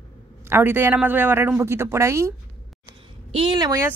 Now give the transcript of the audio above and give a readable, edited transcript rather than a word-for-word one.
Ahorita ya nada más voy a barrer un poquito por ahí. Y le voy a